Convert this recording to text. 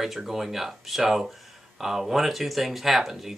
Rates are going up. So one of two things happens.